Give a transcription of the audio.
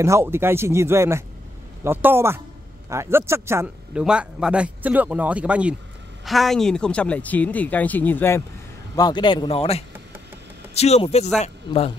Đèn hậu thì các anh chị nhìn cho em này, nó to mà. Đấy, rất chắc chắn đúng không ạ? Và đây, chất lượng của nó thì các bác nhìn, 2009 thì các anh chị nhìn cho em. Vào cái đèn của nó này, chưa một vết rạn. Vâng.